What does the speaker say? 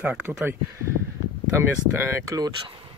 Tak, tutaj tam jest klucz.